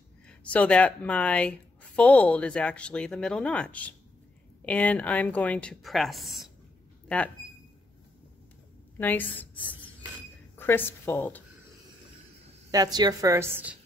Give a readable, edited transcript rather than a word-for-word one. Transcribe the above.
so that my fold is actually the middle notch. And I'm going to press that nice crisp fold. That's your first.